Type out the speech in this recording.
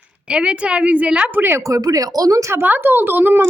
Evet Elvin Zelal, buraya koy buraya. Onun tabağı doldu. Onun